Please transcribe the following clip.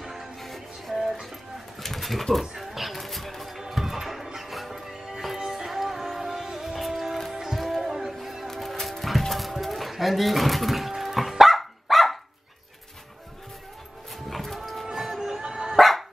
Andy.